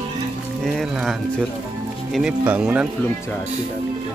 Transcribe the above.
Oke, lanjut. Ini bangunan belum jadi tadi.